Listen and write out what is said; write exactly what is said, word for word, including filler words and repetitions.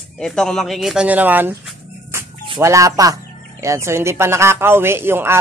Ito, kung makikita nyo naman, wala pa. Ayan, so hindi pa nakakauwi yung